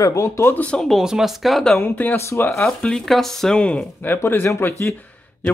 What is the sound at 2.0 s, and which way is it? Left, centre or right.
Speech, left.